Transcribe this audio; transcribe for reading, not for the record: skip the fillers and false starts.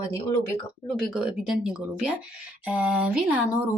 Ładnie, lubię go, ewidentnie go lubię. Villa.